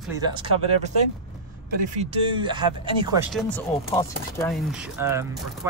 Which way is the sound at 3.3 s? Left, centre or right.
Centre.